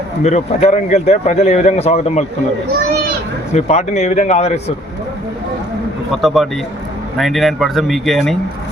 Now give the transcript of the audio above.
మీరు ప్రచారానికి వెళ్తే ప్రజలు ఏ విధంగా స్వాగతం పలుకుతున్నారు? మీ పార్టీని ఏ విధంగా ఆదరిస్తారు? కొత్త పార్టీ 99% మీకే అని.